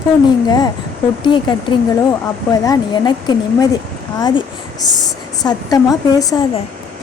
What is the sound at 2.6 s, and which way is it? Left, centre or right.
A woman's voice, centre.